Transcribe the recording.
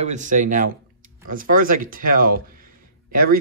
I would say now, as far as I could tell, everything.